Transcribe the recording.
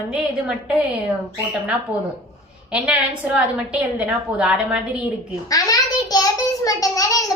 வந்து இது மட்டும் போட்டோம்னா போதும். என்ன ஆன்சரோ அது மட்டும் எழுதுனா போதும். அத மாதிரி இருக்கு. ஆனா அது டேபிள்ஸ் மட்டும் தானே.